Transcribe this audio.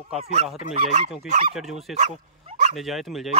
काफ़ी राहत मिल जाएगी, क्योंकि चिचड़ जूं से इसको निजात मिल जाएगी।